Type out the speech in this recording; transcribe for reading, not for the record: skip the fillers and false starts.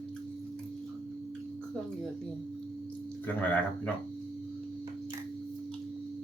เครื่องเยอะดี เครื่องหลายๆครับพี่น้อง